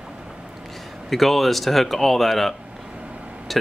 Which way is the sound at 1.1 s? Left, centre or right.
Centre.